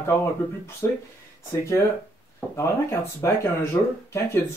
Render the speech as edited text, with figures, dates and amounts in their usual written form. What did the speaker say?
Encore un peu plus poussé, c'est que normalement, quand tu backes un jeu, quand il y a du